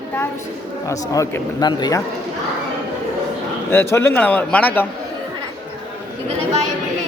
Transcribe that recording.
Okay, நன்றியா. சொல்லுங்களேன். வணக்கம். இதுல பைபிள்.